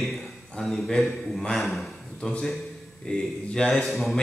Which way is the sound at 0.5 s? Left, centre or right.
Centre.